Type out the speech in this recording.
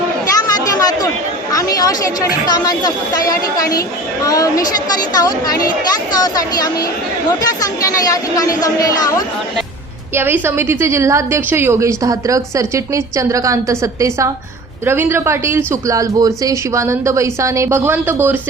त्या माध्यमातून आम्ही अशैक्षणिक कामांचा सुद्धा या ठिकाणी निषेध करीत आहोत आणि त्याचसाठी आम्ही मोठ्या संख्येनं या ठिकाणी जमलेलो आहोत. यावेळी समितीचे जिल्हाध्यक्ष योगेश धात्रक, सरचिटणीस चंद्रकांत सत्तेसा, रवींद्र पाटील, सुकलाल बोरसे, शिवानंद बैसाने, भगवंत बोरसे.